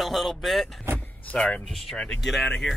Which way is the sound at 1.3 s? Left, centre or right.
Centre.